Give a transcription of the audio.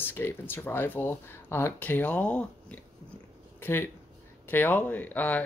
Escape and survival. Kayali.